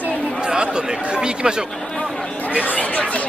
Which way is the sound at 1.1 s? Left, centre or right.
Right.